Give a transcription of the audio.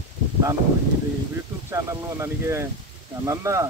ನಾನು ಇದು YouTube channel ನನಗೆ ನನ್ನ.